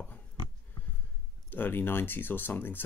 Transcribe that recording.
early 90s or something. So